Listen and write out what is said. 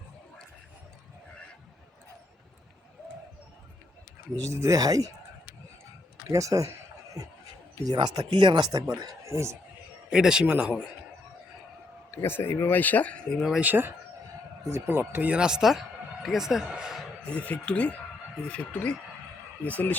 আমি যদি দেখাই, ঠিক আছে, এই যে রাস্তা, ক্লিয়ার রাস্তা একবারে। এই যে এটা সীমানা হবে, ঠিক আছে। এইভাবে আইসা, এইভাবে আইসা, এই যে প্লট, এই যে রাস্তা, ঠিক আছে, এই যে ফ্যাক্টরি, এই যে ফ্যাক্টরি, এই যে 40।